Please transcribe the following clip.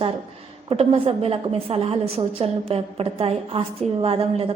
కుటుంబ సభ్యులకు మీ సలహాలు, సూచనలు ఉపయోగపడతాయి. ఆస్తి వివాదం లేదా